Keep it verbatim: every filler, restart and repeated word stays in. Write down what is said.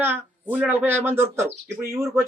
ఊళ్ళో నలభై యాభై మంది దొరుకుతారు. ఇప్పుడు ఈ ఊరికి.